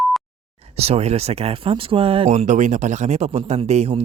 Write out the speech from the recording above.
So hello sa Gaya Fam Squad! On the way na pala kami papuntang day home.